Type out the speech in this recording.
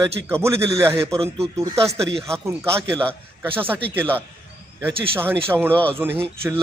याची कबुली दिलेली आहे, परंतु तुर्तास तरी हा खून का केला, कशासाठी केला याची शहानिशा होणं अजूनही शिल्लक.